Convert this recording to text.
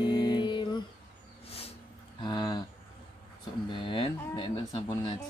Nah, sok ben nek enten sampun ngaji.